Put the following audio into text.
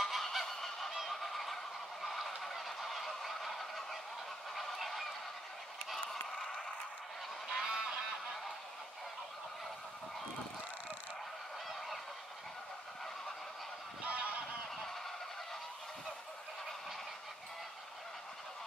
(no speech)